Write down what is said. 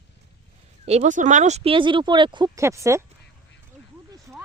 এই বছর মানুষ পেঁয়াজের উপরে খুব খেপছে।